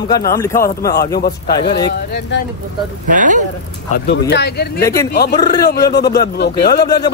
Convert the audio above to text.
का नाम लिखा हुआ था तो मैं आ गया हूँ बस। टाइगर एक हैं हद हो गई है। लेकिन ओके।